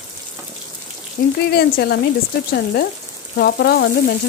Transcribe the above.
Ingredients எல்லாமே டிஸ்கிரிப்ஷனில் ப்ராப்பராக வந்து மென்ஷன்.